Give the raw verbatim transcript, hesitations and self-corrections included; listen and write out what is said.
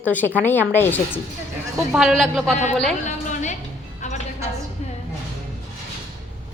তো সেখানেই আমরা এসেছি। খুব ভালো লাগলো কথা বলে। লাগলো অনেক, আবার দেখা হবে। হ্যাঁ।